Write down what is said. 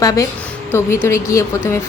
পাবে। তো ভিতরে গিয়ে প্রথমে।